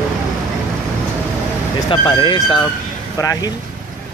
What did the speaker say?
Esta pared está frágil.